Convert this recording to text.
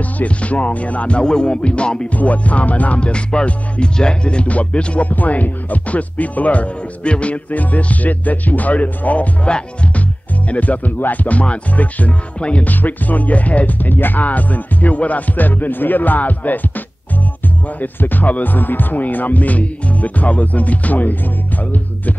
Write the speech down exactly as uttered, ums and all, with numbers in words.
Shit strong, and I know it won't be long before time and I'm dispersed, ejected into a visual plane of crispy blur, experiencing this shit that you heard, it's all fact. And it doesn't lack the mind's fiction, playing tricks on your head and your eyes, and hear what I said, then realize that it's the colors in between. I mean, the colors in between. The